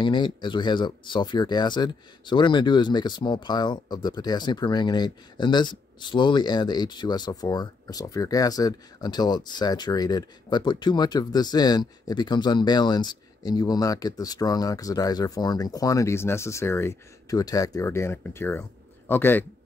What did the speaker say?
Permanganate as it has a sulfuric acid. So what I'm going to do is make a small pile of the potassium permanganate and then slowly add the H2SO4 or sulfuric acid until it's saturated. If I put too much of this in, it becomes unbalanced and you will not get the strong oxidizer formed in quantities necessary to attack the organic material. Okay.